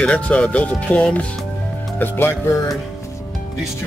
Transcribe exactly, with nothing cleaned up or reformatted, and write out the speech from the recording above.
Yeah, that's uh, those are plums. That's blackberry. These two.